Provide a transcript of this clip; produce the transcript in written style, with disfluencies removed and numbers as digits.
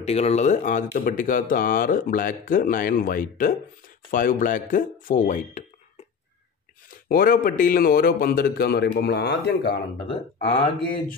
പെട്ടികളുള്ളത്. ആദ്യത്തെ പെട്ടിക്കകത്ത് 6 black, 9 white, 5 black, 4 white. ഓരോ പെട്ടിയിൽ നിന്ന് ഓരോ പന്തെടുക്കുക എന്ന് പറയുമ്പോൾ നമ്മൾ ആദ്യം കാണേണ്ടത് ആകെ.